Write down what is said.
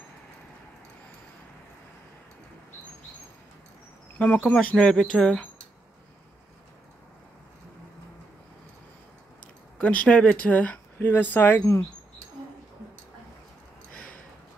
Mama, komm mal schnell, bitte. Ganz schnell, bitte. Ich will dir was zeigen.